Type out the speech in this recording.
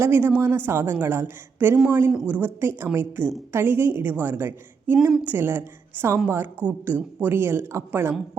பலவிதமான சாதங்களால் பெருமாளின் உருவத்தை அமைத்து தளிகை இடுவார்கள். இன்னும் சிலர் சாம்பார், கூட்டு, பொரியல், அப்பளம்.